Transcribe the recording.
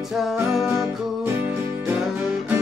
Takut dan.